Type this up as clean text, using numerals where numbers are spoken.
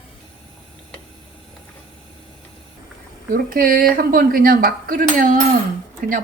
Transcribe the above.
이렇게 한번 그냥 막 끓으면 그냥.